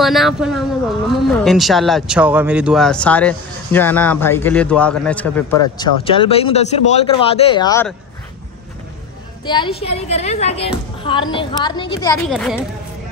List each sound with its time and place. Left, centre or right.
0.0 s speech: centre
6.0 s speech: centre
9.5 s a woman's voice: centre
12.3 s speech: centre